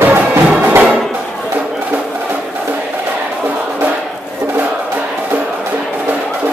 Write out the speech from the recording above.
(no speech)